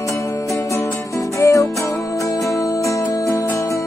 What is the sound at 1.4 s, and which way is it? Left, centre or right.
Music, left.